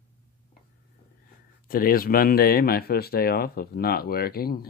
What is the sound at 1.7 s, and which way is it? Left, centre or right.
Speech, left.